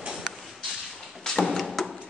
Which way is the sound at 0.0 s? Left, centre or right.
Centre.